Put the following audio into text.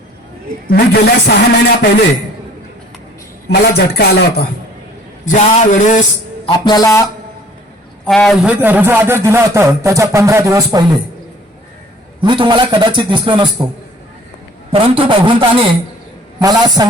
मी गेल्या 6 महिन्या पहिले मला झटका आला होता. ज्या वेळेस आपल्याला हे रुजू आदेश दिला होता, त्याच्या 15 दिवस पहिले मी तुम्हाला कदाचित दिसलो नसतो, परंतु भगवंताने मला.